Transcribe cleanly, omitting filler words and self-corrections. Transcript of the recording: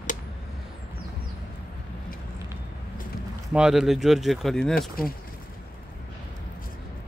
Marele George Călinescu.